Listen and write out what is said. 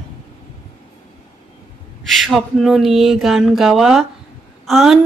স্বপ্ন নিয়ে গান গাওয়া।